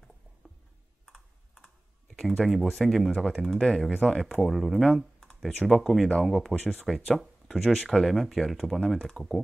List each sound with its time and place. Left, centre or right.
1.0 s computer keyboard: centre
3.4 s speech: centre